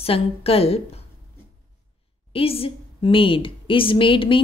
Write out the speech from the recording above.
Sankalp is made. Is made means